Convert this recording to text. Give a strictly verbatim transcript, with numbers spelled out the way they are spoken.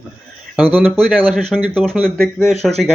এবং তোমাদের প্রতিটা ক্লাসের সংক্ষিপ্ত প্রশ্ন দেখতে সরাসরি।